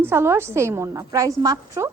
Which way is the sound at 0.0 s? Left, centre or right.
Centre.